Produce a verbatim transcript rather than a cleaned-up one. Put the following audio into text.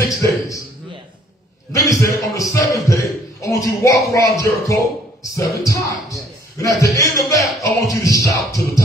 Six days. Yes. Then he said, on the seventh day, I want you to walk around Jericho seven times. Yes. And at the end of that, I want you to shout to the top.